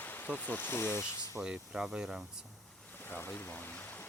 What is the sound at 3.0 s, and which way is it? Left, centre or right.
Speech, left.